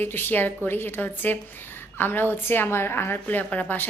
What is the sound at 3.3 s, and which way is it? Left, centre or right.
Speech, left.